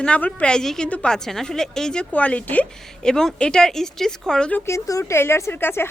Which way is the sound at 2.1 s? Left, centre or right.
Left.